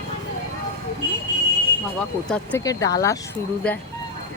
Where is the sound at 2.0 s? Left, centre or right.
Centre.